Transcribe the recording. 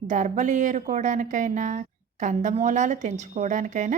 దర్భలు ఏరుకోవడానికైనా, కందమూలాలు తెంచుకోవడానికైనా.